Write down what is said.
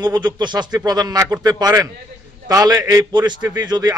উপযুক্ত শাস্তি প্রদান না করতে পারেন, তাহলে এই পরিস্থিতি যদি